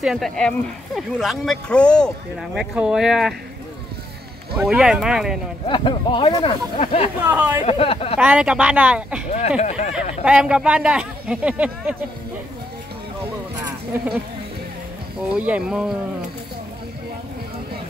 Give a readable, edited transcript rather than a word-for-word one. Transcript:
เซียนแต่แอม อยู่หลังแมคโคร อยู่หลังแมคโครใช่ไหมโหใหญ่มากเลยนนท์ บอยนั่นน่ะ ไปเลยกลับบ้านได้ไปแอมกลับบ้านได้โอ้ใหญ่มาก